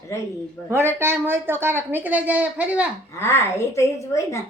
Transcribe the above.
રહી બસ. વળે ટાઈમ હોય તો કારક નીકળે જાય ફરીવાર. હા, એ તો એ જ હોય ને.